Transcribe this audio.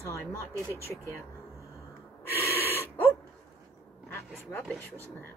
Time might be a bit trickier. Oh, that was rubbish, wasn't it?